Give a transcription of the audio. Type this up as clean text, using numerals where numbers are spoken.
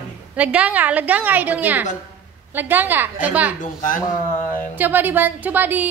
Lega nggak? Lega nggak hidungnya? Lega nggak? Coba. Hidung kan. Coba di.